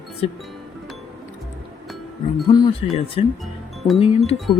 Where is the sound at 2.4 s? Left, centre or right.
Centre.